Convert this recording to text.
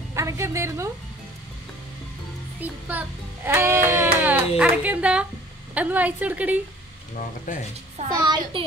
അനക്കെന്തായിരുന്നു? അനക്കെന്താ? ഒന്ന് വായിച്ചു കൊടുക്കടി. നോക്കട്ടെ. സാൾട്ട്.